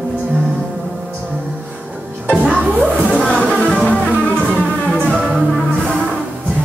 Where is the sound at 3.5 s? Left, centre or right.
Centre.